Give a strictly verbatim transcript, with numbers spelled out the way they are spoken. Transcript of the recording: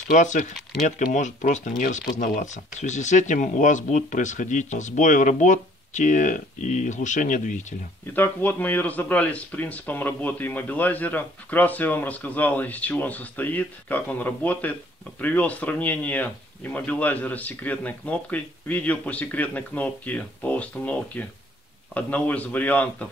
Ситуациях метка может просто не распознаваться. В связи с этим у вас будут происходить сбои в работе и глушение двигателя. Итак, вот мы и разобрались с принципом работы иммобилайзера. Вкратце я вам рассказал, из чего он состоит, как он работает. Привел сравнение иммобилайзера с секретной кнопкой. Видео по секретной кнопке по установке одного из вариантов.